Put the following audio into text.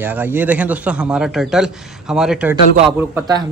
ये देखें दोस्तों हमारा टर्टल, हमारे टर्टल को आप लोग पता है हम।